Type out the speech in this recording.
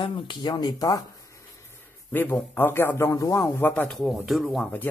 Qu'il n'y en ait pas. Mais bon, en regardant loin, on voit pas trop. De loin, on va dire.